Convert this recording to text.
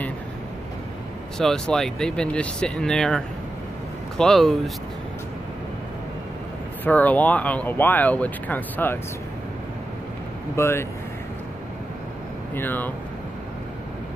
So it's like they've been just sitting there closed for a while, which kind of sucks. But, you know,